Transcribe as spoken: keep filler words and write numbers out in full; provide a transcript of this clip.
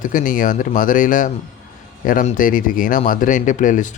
நீங்கள் வந்துட்டு மதுரையில் இடம் தேடிட்டு இருக்கீங்கன்னா மதுரைன்ட்டு ப்ளேலிஸ்ட்.